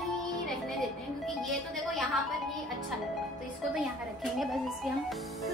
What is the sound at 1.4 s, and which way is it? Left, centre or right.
Speech, centre.